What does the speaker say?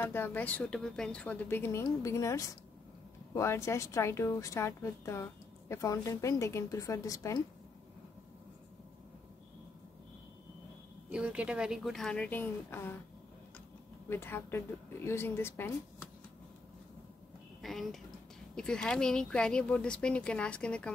Are the best suitable pens for the beginners who are just try to start with a fountain pen. They can prefer this pen. You will get a very good handwriting with after using this pen. And if you have any query about this pen, you can ask in the comment.